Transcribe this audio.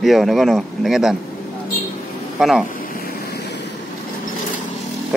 Iya, nang kono, nang ngetan. Kono.